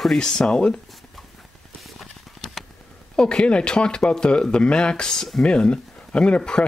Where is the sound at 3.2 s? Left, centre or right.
Centre.